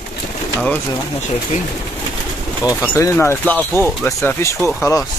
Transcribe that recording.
اهو زي ما إحنا شايفين، هو فاكرين ان هيطلعوا فوق بس مفيش فوق خلاص.